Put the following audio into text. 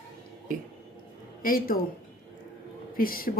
এই তো ফিশ।